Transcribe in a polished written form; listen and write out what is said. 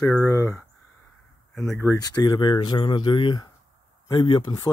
There in the great state of Arizona, do you? Maybe up in